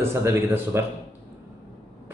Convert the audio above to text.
சதவிகித சுபர்.